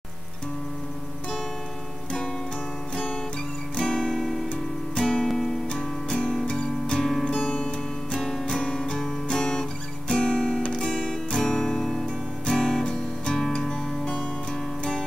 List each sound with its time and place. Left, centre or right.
3.7 s guitar: centre
4.2 s music: centre
4.9 s music: centre
5.3 s music: centre
5.7 s music: centre
7.0 s music: centre
7.2 s music: left; by 8.5 s centre
8.5 s guitar: centre
10.6 s music: centre
11.4 s music: centre